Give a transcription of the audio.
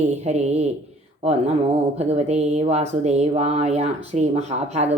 ഹരേ. ഓം നമോ ഭഗവതേ വാസുദേവായ. ശ്രീ മഹാഭാഗവ.